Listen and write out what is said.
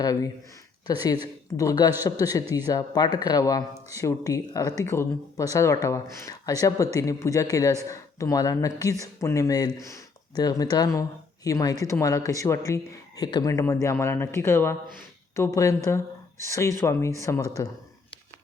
करावी. तसेच दुर्गा सप्तशतीचा पाठ करावा. शेवटी आरती करून प्रसाद वाटावा. अशा पद्धतीने पूजा केल्यास तुम्हाला नक्कीच पुण्य मिळेल. तर मित्रांनो, ही माहिती तुम्हाला कशी वाटली हे कमेंटमध्ये आम्हाला नक्की कळवा. तोपर्यंत श्री स्वामी समर्थ.